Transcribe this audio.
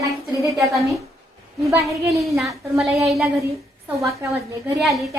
खिचडी देते आता मी. मी बाहेर गेलेली ना, तर मला यायला घरी 11:15 वाजले. घरी आली.